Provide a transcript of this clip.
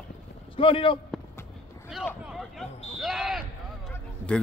Let's go, Nino. Did